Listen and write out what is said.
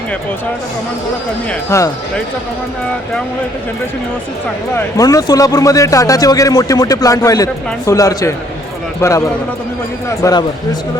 आहे, पावसाळ्याचं प्रमाण थोडं कमी आहे. लाईटचं प्रमाण, त्यामुळे इथे जनरेशन व्यवस्थित चांगलं आहे. म्हणूनच सोलापूरमध्ये टाटाचे वगैरे मोठे मोठे प्लांट व्हायलेत सोलारचे. Plant. तुम्ही बघितलं असेल, 20 किलो.